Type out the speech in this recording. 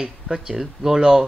Có chữ Golo.